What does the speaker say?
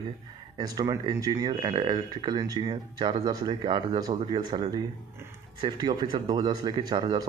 है। Instrument engineer and electrical engineer 4000 से लेकर 8000 Saudi riyal salary है। सेफ्टी ऑफिसर 2000 से लेकर 4000।